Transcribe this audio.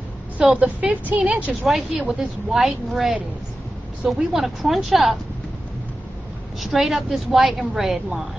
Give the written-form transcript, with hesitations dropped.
So the 15 inches right here with this white and red is. So we want to crunch up straight up this white and red line.